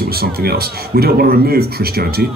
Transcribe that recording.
It with something else. We don't want to remove Christianity.